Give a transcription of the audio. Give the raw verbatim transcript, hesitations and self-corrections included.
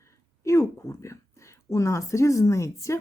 І у кубі. У нас різниця.